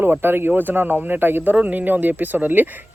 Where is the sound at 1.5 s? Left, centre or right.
Right.